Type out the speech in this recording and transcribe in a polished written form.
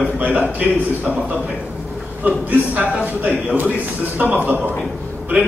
By the cleaning system of the brain. So this happens with every system of the body. Brain.